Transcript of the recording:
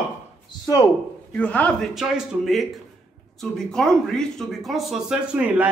So you have the choice to make to become rich, to become successful in life.